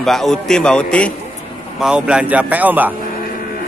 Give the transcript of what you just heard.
Mbak Uti mau belanja PO, Mbak?